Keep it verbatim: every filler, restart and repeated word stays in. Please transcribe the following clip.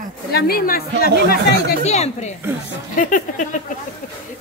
Las mismas, las mismas seis de siempre.